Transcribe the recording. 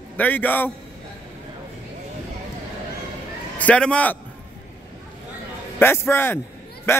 There you go. Set him up. Best friend.